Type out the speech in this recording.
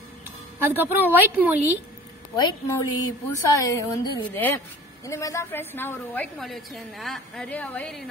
அதுக்கப்புறம் white Molly. White Mouli புதுசாக வந்து இருக்குது. இந்த மாதிரி தான் ஃப்ரெண்ட்ஸ் நான் ஒரு ஒயிட் மௌலி வச்சுருந்தேன். நிறைய வயிறு.